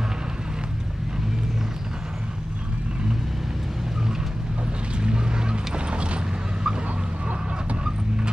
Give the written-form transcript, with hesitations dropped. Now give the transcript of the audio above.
(no speech)